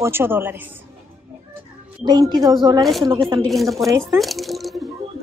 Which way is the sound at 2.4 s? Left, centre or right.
Centre.